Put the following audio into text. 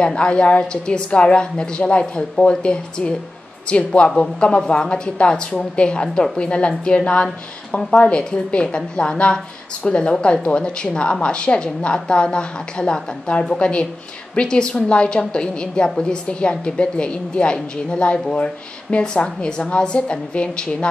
IR Chhattisgarh-a Naxalite hel pawl te chil puah bawm kam avanga thi ta chhungte an tawrhpuina lantir nan pangpar leh thil pek an hlan a, school a lo kal tawhna thinah amah hriat rengna atana a thlalak an tar bawk a ni. British hun lai tang tawhin India Police te hian Tibet leh India inrina lai bawr mel 2500 zet an veng thin a.